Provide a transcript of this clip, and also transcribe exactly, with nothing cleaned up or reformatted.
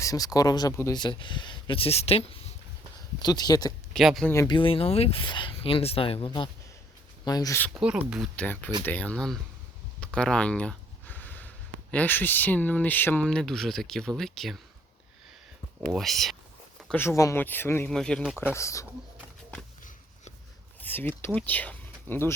Зовсім скоро вже будуть за- цвісти. Тут є таке яблуня "Білий налив". Я не знаю, вона має вже скоро бути, по ідеї, вона така рання. Я щось, ну, вони ще не дуже такі великі. Ось. Покажу вам оцю неймовірну красу. Цвітуть. Дуже.